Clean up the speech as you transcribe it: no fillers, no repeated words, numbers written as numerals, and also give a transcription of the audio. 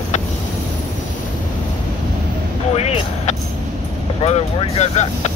Go in. Brother, where are you guys at?